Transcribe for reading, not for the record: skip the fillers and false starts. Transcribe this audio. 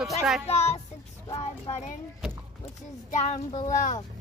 Press the subscribe button, which is down below.